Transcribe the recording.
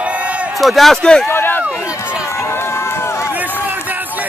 Let's go, Dowski!